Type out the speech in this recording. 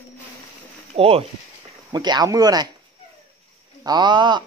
Ôi, một cái áo mưa này. Đó.